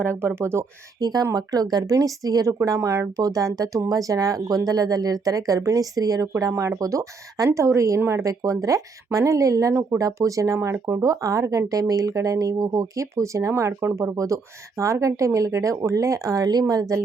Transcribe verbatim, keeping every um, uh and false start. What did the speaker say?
ಹೊರಗೆ ಬರ್ಬೋದು. ಈಗ ಮಕ್ಕಳು, ಗರ್ಭಿಣಿ ಸ್ತ್ರೀಯರು ಕೂಡ ಮಾಡ್ಬೋದಾ ಅಂತ ತುಂಬ ಜನ ಗೊಂದಲದಲ್ಲಿರ್ತಾರೆ. ಗರ್ಭಿಣಿ ಸ್ತ್ರೀಯರು ಕೂಡ ಮಾಡ್ಬೋದು. ಅಂಥವ್ರು ಏನು ಮಾಡಬೇಕು ಅಂದರೆ, ಮನೇಲೆಲ್ಲನೂ ಕೂಡ ಪೂಜೆನ ಮಾಡಿಕೊಂಡು ಆರು ಗಂಟೆ ಮೇಲ್ಗಡೆ ನೀವು ಹೋಗಿ ಪೂಜೆನ ಮಾಡ್ಕೊಂಡು ಬರ್ಬೋದು. ಆರು ಗಂಟೆ ಮೇಲ್ಗಡೆ ಒಳ್ಳೆ ಅರಳಿ ಮರದಲ್ಲಿ.